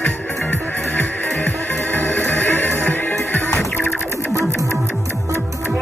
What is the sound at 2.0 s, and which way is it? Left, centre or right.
Music, left.